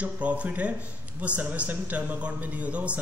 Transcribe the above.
जो प्रॉफिट है वो सर्व Islamic term account में नहीं होता, वो।